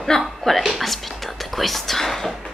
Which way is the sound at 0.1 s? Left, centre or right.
Centre.